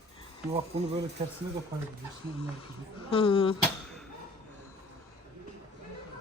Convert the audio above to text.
Bak bunu böyle tersine de koyabiliyorsun. Onlar gibi.